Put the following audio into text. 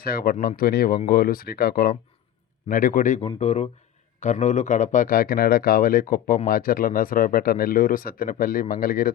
Visakhapatnam, Tuni, Ongole, Srikakulam, Nadikudi, Guntur, Kurnool, Kadapa, Kakinada, Kavali, Kuppam, Macherla, Narasaraopet, Nellore, Sattenapalli, Mangalagiri.